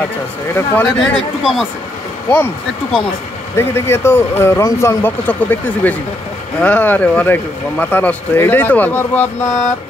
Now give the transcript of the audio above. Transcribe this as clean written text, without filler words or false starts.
আচ্ছা আচ্ছা, এটা কোয়ালিটি রেট একটু কম আছে। কম? একটু কম আছে। দেখি দেখি, এত রং চং বক চক্ক দেখতেছি বেশি। আরে অনেক মাথা নষ্ট, এইটাই তো ভালো। পারবো আপনার।